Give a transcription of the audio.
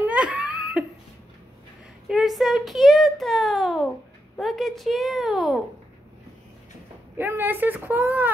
You're so cute, though. Look at you. You're Mrs. Claus.